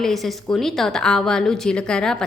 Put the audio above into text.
వేసేసుకొని తర్వాత ఆవాలు, జీలకర్ర,